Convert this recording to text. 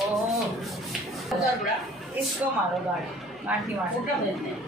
इसको मारो गांठ, गांठ नहीं मारो।